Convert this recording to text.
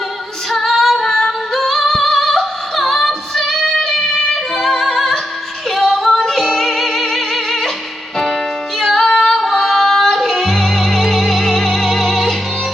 사람도 없으리라. 영원히 영원히.